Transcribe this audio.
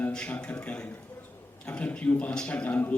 সাক্ষাৎকারে আপনার প্রিয় পাঁচটা গান।